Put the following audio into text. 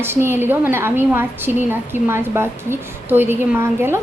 নিয়ে এলো, মানে আমি মাছ চিনি না কি মাছ বা কি, তো ওইদিকে মা গেল।